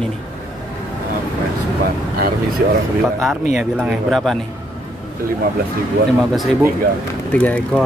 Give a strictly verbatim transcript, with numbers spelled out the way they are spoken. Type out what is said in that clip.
Ini. Sepat army sih orang bilang. Sepat army ya bilang ya. Berapa nih? lima belas ribuan. lima belas ribu. Tiga. Tiga ekor.